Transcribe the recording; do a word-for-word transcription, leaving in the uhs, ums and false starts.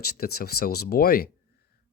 Бачите, це все у збої.